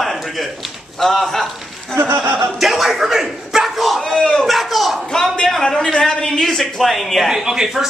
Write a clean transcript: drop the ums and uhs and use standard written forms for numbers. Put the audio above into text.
Pretty good. Get away from me! Back off! Back off! Calm down, I don't even have any music playing yet. Okay, first.